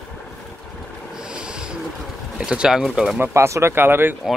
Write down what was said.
এটা হচ্ছে আঙুর কালার। আমরা 500টা কালারে।